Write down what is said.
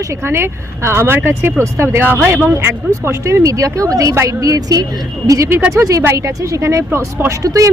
সেখানে আমার কাছে প্রস্তাব দেওয়া হয় এবং একদম স্পষ্ট আমি মিডিয়াকেও যেই বাইট দিয়েছি, বিজেপির কাছেও যেই বাইট আছে, সেখানে স্পষ্টতই।